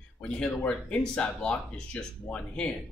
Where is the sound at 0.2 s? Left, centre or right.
Centre.